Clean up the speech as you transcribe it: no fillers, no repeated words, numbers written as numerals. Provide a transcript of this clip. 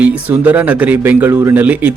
ಸುಂದರ ನಗರಿ ಬೆಂಗಳೂರಿನಲ್ಲಿ.